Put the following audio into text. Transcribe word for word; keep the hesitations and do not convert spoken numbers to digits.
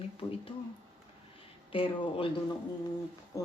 Po ito. Pero although noong.